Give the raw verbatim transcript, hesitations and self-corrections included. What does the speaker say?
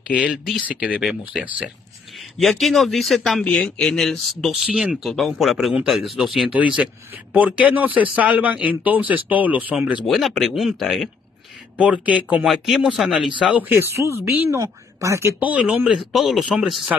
Que Él dice que debemos de hacer. Y aquí nos dice también en el doscientos, vamos por la pregunta del doscientos, dice, ¿por qué no se salvan entonces todos los hombres? Buena pregunta, ¿eh? Porque como aquí hemos analizado, Jesús vino para que todo el hombre, todos los hombres se salven.